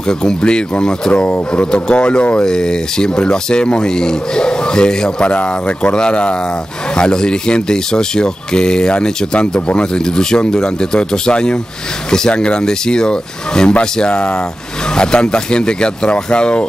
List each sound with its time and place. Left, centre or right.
0.2 s speech: centre